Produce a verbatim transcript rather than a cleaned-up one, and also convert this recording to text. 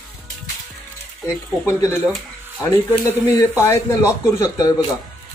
एक ओपन केलेलं आणि इकडनं तुम्ही हे पाय आहेत ना लॉक करू शकता. हे बघा.